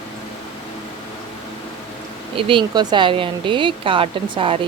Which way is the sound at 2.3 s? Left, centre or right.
Right.